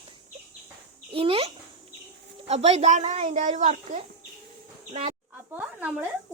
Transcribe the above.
ഇനി അപ്പോൾ ഇതാണ് അതിന്റെ ഒരു വർക്ക്. അപ്പോൾ നമ്മൾ.